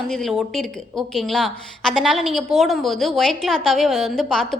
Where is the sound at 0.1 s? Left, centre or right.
Centre.